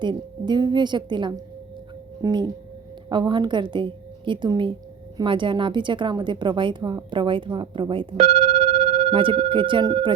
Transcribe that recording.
दिव्य शक्तीला मी आवाहन करते की तुम्ही माझ्या नाभीचक्रामध्ये प्रवाहित व्हा, प्रवाहित व्हा, प्रवाहित व्हा. माझे किचन.